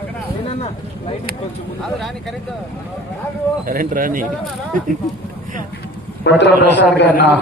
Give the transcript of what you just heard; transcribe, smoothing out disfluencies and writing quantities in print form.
Current రాని. బత్తుల ప్రసాద్ గారిని.